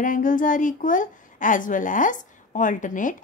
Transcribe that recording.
Angles are equal as well as alternate.